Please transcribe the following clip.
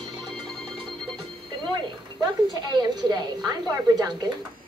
Good morning. Welcome to AM Today. I'm Barbara Duncan.